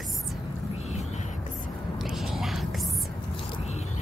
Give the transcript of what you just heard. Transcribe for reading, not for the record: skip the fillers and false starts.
Relax. Relax.